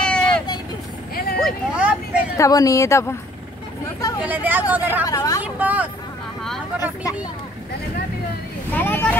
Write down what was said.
Uy, está bonita, pues. Que le dé algo de rapidín, vos. Ajá. Algo rapidín. Dale rápido, David. Dale.